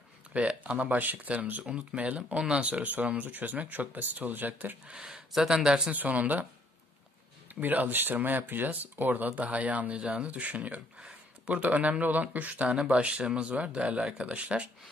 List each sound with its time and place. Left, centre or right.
0.3 s speech: right
1.6 s speech: right
4.8 s speech: right
5.3 s speech: centre
5.9 s speech: right
7.6 s speech: right